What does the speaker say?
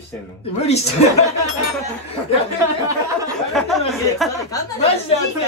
してんの？無理してない。やめて、マジで。マジで熱い。